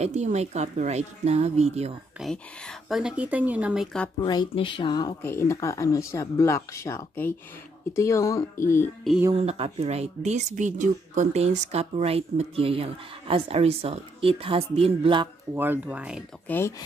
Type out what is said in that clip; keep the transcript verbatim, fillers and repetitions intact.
Ito yung may copyright na video, okay? Pag nakita nyo na may copyright na siya, okay, naka, ano siya, block siya, okay? Ito yung, yung na-copyright. This video contains copyright material. As a result, it has been blocked worldwide, okay?